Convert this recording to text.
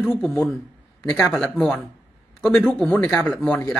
រូបមន្តនៃការផលិតមាន់ គាត់មានរូបមន្តនៃការផលិតមាន់ជា